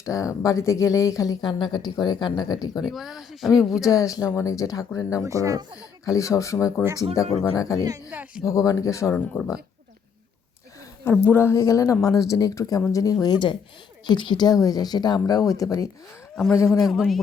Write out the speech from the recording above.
বাড়িতে গেলেই খালি কান্নাকাটি করে, কান্নাকাটি করে। আমি বুঝায় আসলাম অনেক যে ঠাকুরের নাম করো, খালি সবসময় কোনো চিন্তা করবা না, খালি ভগবানকে স্মরণ করবা। আর বুড়া হয়ে গেলে না মানুষ যেন একটু কেমন জানি হয়ে যায়, খিটখিটা হয়ে যায়, সেটা আমরাও হইতে পারি। আমরা যখন একদম।